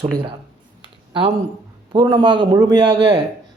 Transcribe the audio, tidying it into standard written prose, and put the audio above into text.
சொல்கிறார். நாம் பூர்ணமாக முழுமையாக.